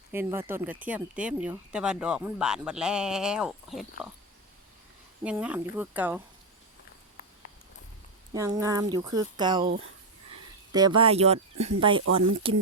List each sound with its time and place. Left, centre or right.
0.1 s speech: centre
5.2 s speech: centre
8.3 s speech: centre
9.6 s speech: right
10.7 s speech: centre